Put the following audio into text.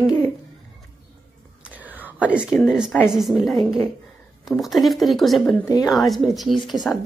और इसके अंदर स्पाइसेस मिलाएंगे। तो मुख्तलिफ़ तरीक़ों से बनते हैं। आज मैं चीज़ के साथ।